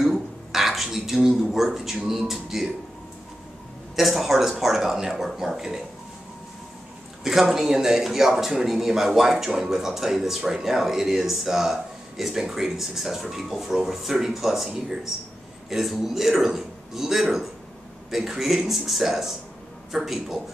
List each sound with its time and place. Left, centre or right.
0.0 s speech: centre
3.9 s a man's voice: centre
7.2 s a man's voice: centre
15.7 s a man's voice: centre